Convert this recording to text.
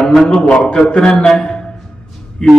കണ്ണങ്ങൾ വർഗത്തിന് തന്നെ ഈ